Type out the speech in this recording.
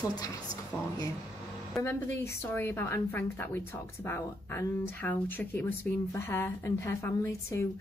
Task for you. Remember the story about Anne Frank that we talked about and how tricky it must have been for her and her family to